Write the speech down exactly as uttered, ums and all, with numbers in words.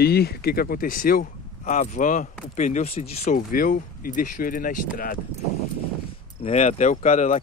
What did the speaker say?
E o que que aconteceu? A van, o pneu se dissolveu e deixou ele na estrada, né? Até o cara lá.